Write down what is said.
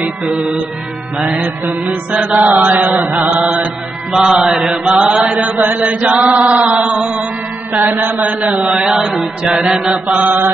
तू मैं तुम सदा आधार। बार बार बल जाऊं तन मन अरु चरण पार।